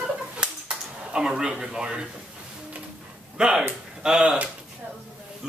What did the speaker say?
I'm a real good lawyer. No. That was amazing.